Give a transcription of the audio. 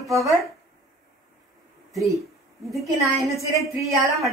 Power 3. இதுக்கு நான் என்ன செய்கிறேன்? 3ஆல்.